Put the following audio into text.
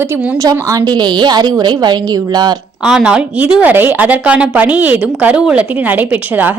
23ஆம் ஆண்டிலேயே அறிவுரை வழங்கியுள்ளார். ஆனால் இதுவரை அதற்கான பணி ஏதும் கருவூலத்தில் நடைபெற்றதாக